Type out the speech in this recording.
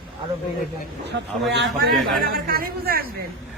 আরো বেড়ে যাবে। আরো যে সব জায়গায় আবার কালী পূজা আসবেন।